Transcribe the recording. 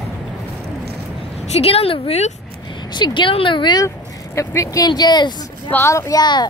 Should get on the roof. Should get on the roof and freaking just bottle, yeah.